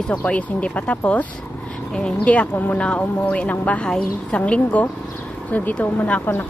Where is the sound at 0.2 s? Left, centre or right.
Centre.